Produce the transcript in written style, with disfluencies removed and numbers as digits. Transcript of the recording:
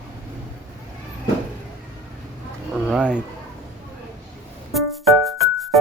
Alright.